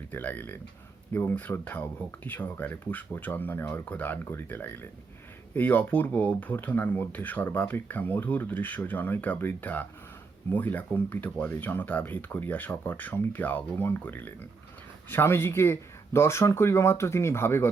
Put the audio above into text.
করিতে লাগিলেন এবং শ্রদ্ধা ও ভক্তি সহকারে পুষ্প চন্দনে অর্ঘ্য দান করিতে লাগিলেন। এই অপূর্ব অভ্যর্থনার মধ্যে সর্বাপেক্ষা মধুর দৃশ্য জনৈকা বৃদ্ধা মহিলা কম্পিত পদে জনতা ভেদ করিয়া সকট সমীপে আগমন করিলেন। স্বামীজিকে দর্শন করিবা মাত্র তিনি ভাবে।